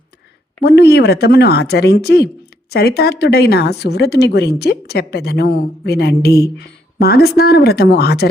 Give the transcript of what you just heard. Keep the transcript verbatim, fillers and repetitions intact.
మున్ను ఈ వ్రతమును ఆచరించి చరితార్థుడైన సువ్రతుని గురించి చెప్పెదను, వినండి. మాఘస్నాన వ్రతము ఆచరి.